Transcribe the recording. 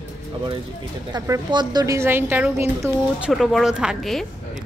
আবার এই যে এটা। তারপরে পদ্ম ডিজাইনটারও কিন্তু ছোট বড় থাকে।